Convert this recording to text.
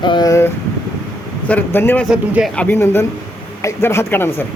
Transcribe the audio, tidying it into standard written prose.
Sir धन्यवाद sir, तुमचे अभिनंदन. जर हात काढा ना सर.